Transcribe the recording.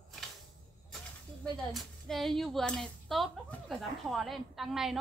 Chứ bây giờ đây như vườn này tốt nó không cả dám thò lên. Đằng này nó.